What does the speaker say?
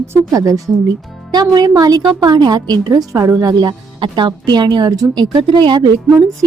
उत्सुकता दर्शवली. त्यामुळे मालिका पाहण्यात इंटरेस्ट वाढू लागला. आता अप्पी आणि अर्जुन एकत्र यावेत म्हणून.